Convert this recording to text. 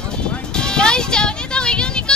よし、じゃあお姉さんも行く。